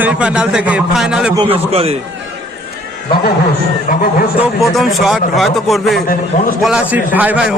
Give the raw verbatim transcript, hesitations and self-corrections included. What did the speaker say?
Semifinal থেকে ফাইনালে প্রবেশ করে। তো প্রথম শট হয়তো করবে পলাশি ভাই ভাই।